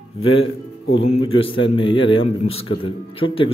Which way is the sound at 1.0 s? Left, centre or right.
Left.